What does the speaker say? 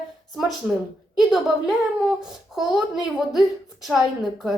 смачним. І додаємо холодної води в чайник.